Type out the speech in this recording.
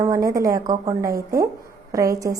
అనేది లేకోకుండా అయితే ఫ్రై చేసి.